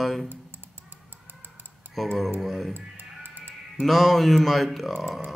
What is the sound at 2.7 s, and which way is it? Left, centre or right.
Music, right.